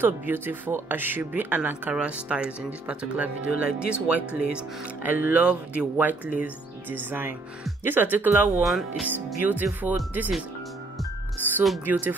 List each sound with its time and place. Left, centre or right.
0.0 s speech: centre
11.5 s speech: centre